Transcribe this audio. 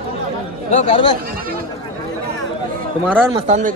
लो प्यार भाई तुम्हारा और मस्तान भाई।